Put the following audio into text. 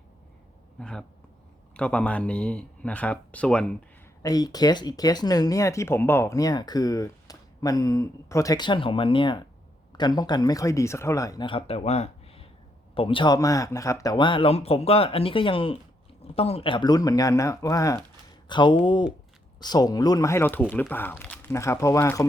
นะครับ ก็ประมาณนี้นะครับ ส่วนไอ้เคสอีกเคสหนึ่งเนี่ยที่ผมบอกเนี่ยคือมัน protection ของมันเนี่ย การป้องกันไม่ค่อยดีสักเท่าไหร่นะครับ แต่ว่า ผมชอบมากนะครับ แต่ว่าเราผมก็อันนี้ก็ยัง ต้องแอบลุ้นเหมือนกันนะว่าเขา ส่งรุ่นมาให้เราถูกหรือเปล่านะครับ เพราะว่าเขา